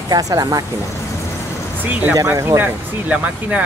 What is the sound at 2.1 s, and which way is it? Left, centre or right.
Speech, right.